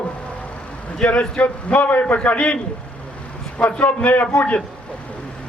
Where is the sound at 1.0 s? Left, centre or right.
Left.